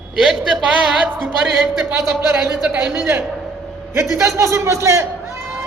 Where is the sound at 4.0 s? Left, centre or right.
Right.